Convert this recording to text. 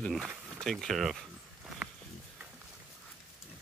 And taken care of.